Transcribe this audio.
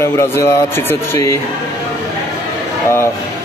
Neurazila, 33 a.